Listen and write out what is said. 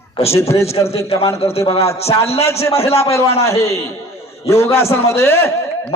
कशी प्रेज करते, कमान करते बघा. चालण्याची महिला पैलवान आहे योगासन मध्ये.